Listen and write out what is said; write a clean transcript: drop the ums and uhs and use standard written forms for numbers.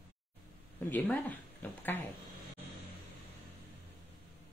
ខ្ញុំនិយាយមែនណាខ្ញុំកែ។